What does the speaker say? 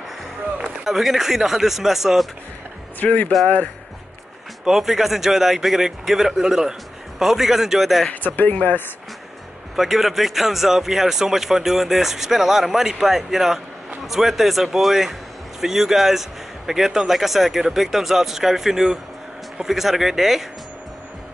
We're gonna clean all this mess up. It's really bad. But hopefully you guys enjoyed that. But hopefully you guys enjoyed that. It's a big mess. But give it a big thumbs up. We had so much fun doing this. We spent a lot of money, but you know, it's worth it. It's our boy. It's for you guys. But get them, like I said, give it a big thumbs up. Subscribe if you're new. Hopefully you guys had a great day.